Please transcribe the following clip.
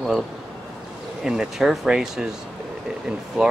Well, in the turf races in Florida.